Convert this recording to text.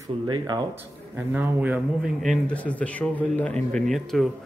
Layout. And now we are moving in. This is the show villa in Vigneto